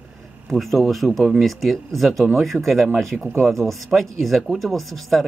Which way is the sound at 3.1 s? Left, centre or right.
Centre.